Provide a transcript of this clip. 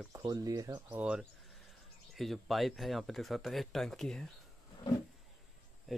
खोल लिए हैं। और ये जो पाइप है यहाँ पे देख सकते हैं, एक टंकी है।